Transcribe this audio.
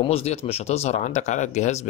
الرموز ديت مش هتظهر عندك على الجهاز.